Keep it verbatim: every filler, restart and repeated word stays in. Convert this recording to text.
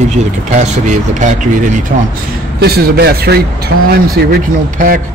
Gives you the capacity of the battery at any time. This is about three times the original pack.